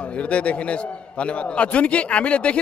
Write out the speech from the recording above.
हृदयदेखि नै धन्यवाद। जुन कि हामीले देखि।